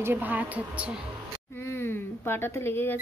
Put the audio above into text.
এই যে ভাত হচ্ছে। পাটাতে লেগে গেছে।